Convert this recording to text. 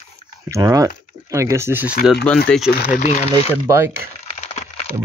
Alright, I guess this is the advantage of having a naked bike.